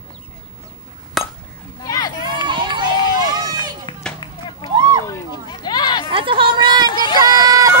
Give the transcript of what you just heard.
Yes! Yes! That's a home run. Good job.